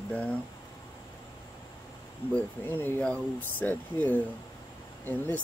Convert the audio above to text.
Down. But for any of y'all who sat here and listened.